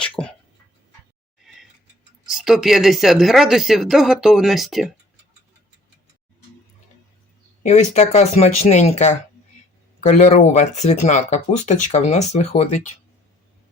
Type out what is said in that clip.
150 градусів до готовності. І ось така смачненька кольорова цвітна капусточка в нас виходить.